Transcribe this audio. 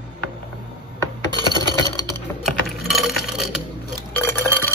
(no speech)